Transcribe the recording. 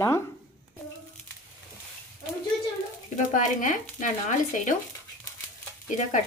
இப்போ பாருங்க, நான் 4 சைடும் இதை கட்.